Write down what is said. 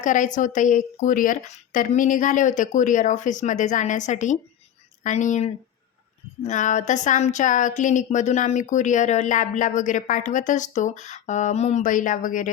करायचं होतं एक कुरिअर, तर मी निघाले होते कुरिअर ऑफिसमध्ये जाण्यासाठी. आणि तसं आमच्या क्लिनिकमधून आम्ही कुरिअर लॅबला वगैरे पाठवत असतो, मुंबईला वगैरे.